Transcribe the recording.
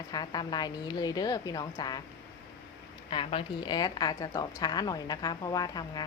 นะคะ ตามไลน์นี้เลยเด้อพี่น้องจ๋า บางทีแอดอาจจะตอบช้าหน่อยนะคะ เพราะว่าทำงาน